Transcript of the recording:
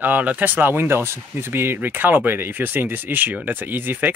The Tesla windows need to be recalibrated if you're seeing this issue. That's an easy fix.